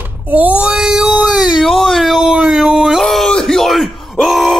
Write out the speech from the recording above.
Oi, oi, oi, oi, oi, oi, oi.